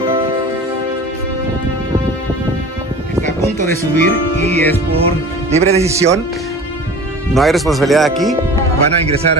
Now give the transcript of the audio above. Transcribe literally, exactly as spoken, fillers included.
Está a punto de subir y es por libre decisión. No hay responsabilidad aquí. Van a ingresar.